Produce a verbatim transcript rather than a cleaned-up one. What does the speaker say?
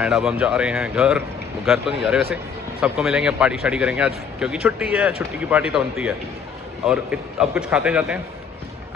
And अब हम जा रहे हैं घर। घर तो नहीं जा रहे वैसे, सबको मिलेंगे, पार्टी शार्टी करेंगे आज, क्योंकि छुट्टी है, छुट्टी की पार्टी तो बनती है। और अब कुछ खाते जाते हैं।